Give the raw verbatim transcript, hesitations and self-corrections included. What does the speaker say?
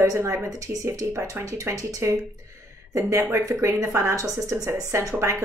Those in line with the T C F D by twenty twenty-two. The Network for Greening the Financial System, so the central bank.